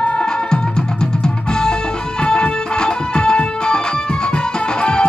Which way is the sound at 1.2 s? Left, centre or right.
Centre.